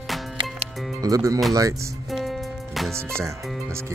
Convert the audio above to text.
A little bit more lights and then some sound. Let's get